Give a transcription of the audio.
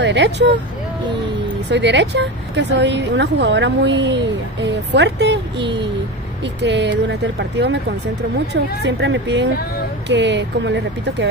Derecho y soy derecha, que soy una jugadora muy fuerte y que durante el partido me concentro mucho. Siempre me piden que, como les repito, que